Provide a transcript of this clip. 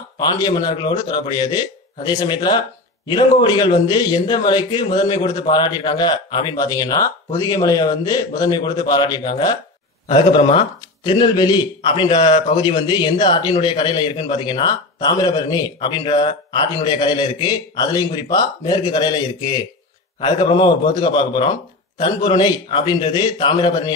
பாண்டிய மன்னர்களோடு தொடர்புடையது. அதே சமயத்துல இளங்கோவடிகள் வந்து எந்த மலைக்கு முதன்மை கொடுத்து பாராட்டியிருக்காங்க அப்படின்னு பாத்தீங்கன்னா பொதிகை மலையை வந்து முதன்மை கொடுத்து பாராட்டியிருக்காங்க. அதுக்கப்புறமா திருநெல்வேலி அப்படின்ற பகுதி வந்து எந்த ஆற்றினுடைய கரையில இருக்குன்னு பாத்தீங்கன்னா தாமிரபரணி அப்படின்ற ஆற்றினுடைய கரையில இருக்கு. அதுலயும் குறிப்பா மேற்கு கரையில இருக்கு. அதுக்கப்புறமா ஒரு பொறுத்துக்க பார்க்க போறோம். தண்பொருநை அப்படின்றது தாமிரபரணி.